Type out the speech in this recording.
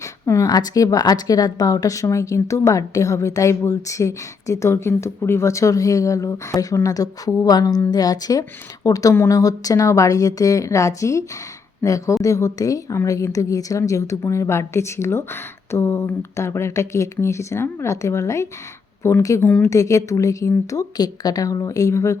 আজকে রাত 12টার সময় কিন্তু বার্থডে হবে, তাই বলছে যে তোর কিন্তু 20 বছর হয়ে গেল। সোনা তো খুব আনন্দে আছে, ওর তো মনে হচ্ছে না ও বাড়ি যেতে রাজি। দেখো হতেই আমরা কিন্তু গিয়েছিলাম, যেহেতু বোনের বার্থডে ছিল, তো তারপরে একটা কেক নিয়ে এসেছিলাম রাতেরবেলায়। বোনকে ঘুম থেকে তুলে কিন্তু কেক কাটা হলো এইভাবে।